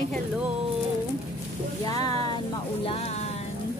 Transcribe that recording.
Hello. Yan, maulan.